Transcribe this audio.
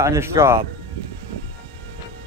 On this job.